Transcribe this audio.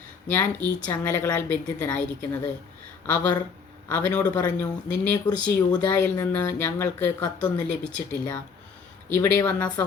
ഞാൻ ഈ ചങ്ങലകളാൽ ബന്ധിതനായിരിക്കുന്നത്. അവർ അവനോട് പറഞ്ഞു, നിന്നെക്കുറിച്ച് യൂദായിൽ നിന്ന് ഞങ്ങൾക്ക് കത്തൊന്നും ലഭിച്ചിട്ടില്ല. ഇവിടെ വന്ന.